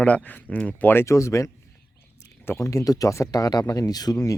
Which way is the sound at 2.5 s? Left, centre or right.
Left.